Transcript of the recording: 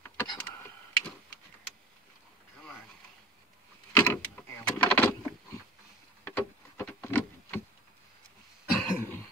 Come on.